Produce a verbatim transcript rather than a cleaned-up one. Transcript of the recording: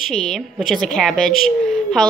Which is a cabbage.